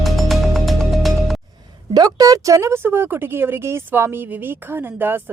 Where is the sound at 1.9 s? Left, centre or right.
Right.